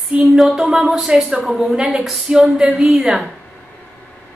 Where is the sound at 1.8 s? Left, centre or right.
Centre.